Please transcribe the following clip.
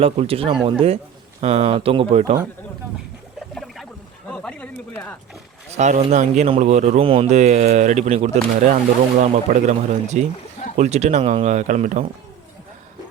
குளிச்சுட்டு நம்ம வந்து தூங்க போயிட்டோம். சார் வந்து அங்கேயே நம்மளுக்கு ஒரு ரூமை வந்து ரெடி பண்ணி கொடுத்துருந்தாரு. அந்த ரூமில் தான் நம்ம படுக்கிற மாதிரி இருந்துச்சு. குளிச்சுட்டு நாங்கள் அங்கே கிளம்பிட்டோம்.